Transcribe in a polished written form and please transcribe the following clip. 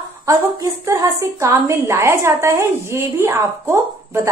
और वो किस तरह से काम में लाया जाता है ये भी आपको बताया।